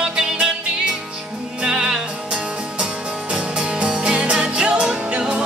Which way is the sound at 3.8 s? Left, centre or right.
Right.